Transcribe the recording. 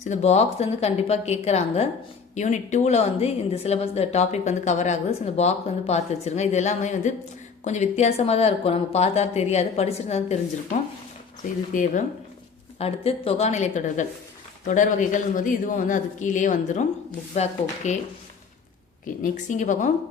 So இந்த box வந்து கண்டிப்பாக கேட்குறாங்க. யூனிட் 2ல் வந்து இந்த சிலபஸ் டாபிக் வந்து கவர் ஆகுது. ஸோ இந்த பாக்ஸ் வந்து பார்த்து வச்சுருங்க. இது எல்லாமே வந்து கொஞ்சம் வித்தியாசமாக தான் இருக்கும், நம்ம பார்த்தா தெரியாது, படிச்சிருந்தா தெரிஞ்சிருக்கும். ஸோ இது தேவை. அடுத்து தொகாநிலை தொடர்கள், தொடர் வகைகள் போது இதுவும் வந்து அது கீழே வந்துடும். Book back okay. Okay, next இங்கே பார்ப்போம்.